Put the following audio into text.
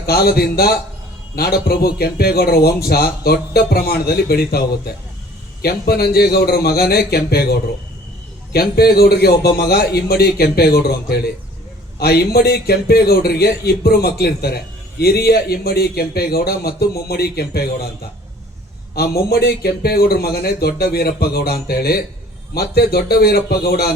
ಕಾಲದಿಂದ ನಾಡಪ್ರಭು ಕೆಂಪೇಗೌಡರ ವಂಶ ದೊಡ್ಡ ಪ್ರಮಾಣದಲ್ಲಿ ಬೆಳೀತಾ ಹೋಗುತ್ತೆ. ಕೆಂಪನಂಜೇಗೌಡರ ಮಗನೇ ಕೆಂಪೇಗೌಡರು. ಕೆಂಪೇಗೌಡರಿಗೆ ಒಬ್ಬ ಮಗ ಇಮ್ಮಡಿ ಕೆಂಪೇಗೌಡರು ಅಂತೇಳಿ. ಆ ಇಮ್ಮಡಿ ಕೆಂಪೇಗೌಡರಿಗೆ ಇಬ್ಬರು ಮಕ್ಕಳಿರ್ತಾರೆ, ಹಿರಿಯ ಇಮ್ಮಡಿ ಕೆಂಪೇಗೌಡ ಮತ್ತು ಮುಮ್ಮಡಿ ಕೆಂಪೇಗೌಡ ಅಂತ. ಆ ಮುಮ್ಮಡಿ ಕೆಂಪೇಗೌಡರ ಮಗನೇ ದೊಡ್ಡ ವೀರಪ್ಪ ಗೌಡ ಅಂತ ಹೇಳಿ, ಮತ್ತೆ ದೊಡ್ಡ ವೀರಪ್ಪ ಗೌಡ.